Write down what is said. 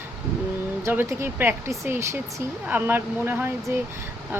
যবে থেকেই প্র্যাকটিসে এসেছি, আমার মনে হয় যে।